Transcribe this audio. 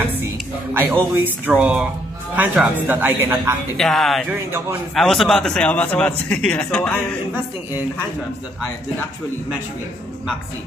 Maxi, I always draw hand traps that I cannot activate during the opponent's I was about to say, yeah. So I am investing in hand traps that actually mesh with Maxi.